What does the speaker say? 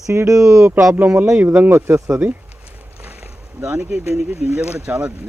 Seed problem వల్ల ఈ విధంగా వచ్చేస్తుంది. దానికి దీనికి గింజ కూడా చాలా.